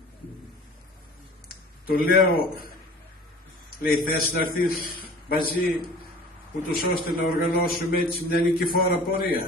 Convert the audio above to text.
Του λέω, λέει, θες να έρθεις μαζί, ούτως ώστε να οργανώσουμε έτσι μια νικηφόρα πορεία;